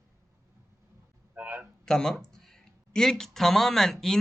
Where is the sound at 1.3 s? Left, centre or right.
Right.